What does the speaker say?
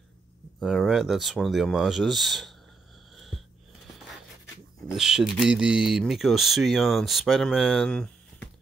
All right, that's one of the homages. This should be the Miko Suyan Spider-Man.